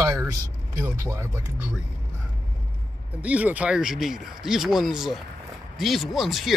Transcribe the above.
Tires, it'll drive like a dream. And these are the tires you need. These ones here.